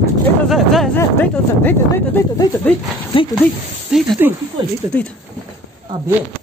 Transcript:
Deita, Zé, Zé, Zé, deita, Zé, deita, deita, deita, deita, deita, deita, deita, deita, deita, deita, deita. A B.